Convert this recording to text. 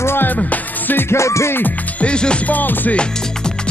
Rhyme, CKP, here's your Sparksy.